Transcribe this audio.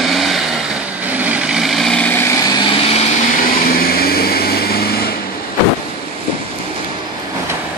(no speech)